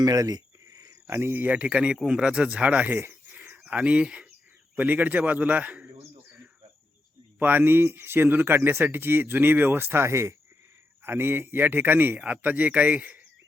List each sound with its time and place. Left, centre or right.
0.0 s a sound: right
1.0 s speech: right
1.5 s speech: centre
3.0 s a sound: right
4.7 s speech: right
7.3 s speech: right
11.0 s speech: right